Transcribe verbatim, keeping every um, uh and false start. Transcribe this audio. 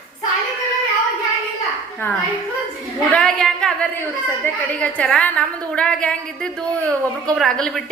ಹಾ, ಉಡಾ ಗ್ಯಾಂಗ್ ಅದರ್ರಿ ಇವ್ರು ಸದ್ಯ ಕಡಿಗೆ ಹಚ್ಚಾರ. ನಮ್ದು ಉಡಾ ಗ್ಯಾಂಗ್ ಇದ್ದಿದ್ದು ಒಬ್ರಿಗೊಬ್ರು ಅಗಲ್ ಬಿಟ್ಟು.